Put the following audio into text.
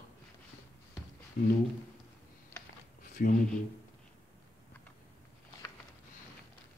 No filme do.